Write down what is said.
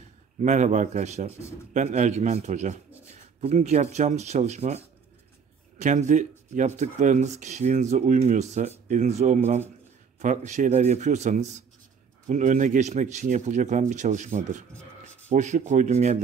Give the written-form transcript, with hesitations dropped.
Merhaba arkadaşlar, ben Ercüment Hoca. Bugünkü yapacağımız çalışma, kendi yaptıklarınız kişiliğinize uymuyorsa, elinizde olmadan farklı şeyler yapıyorsanız bunun önüne geçmek için yapılacak olan bir çalışmadır. Boşluk koyduğum yerlere